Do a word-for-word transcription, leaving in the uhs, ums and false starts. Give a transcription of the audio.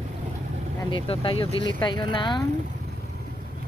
Nandito tayo, bili tayo ng